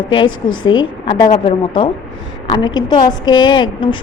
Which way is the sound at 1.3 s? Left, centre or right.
Left.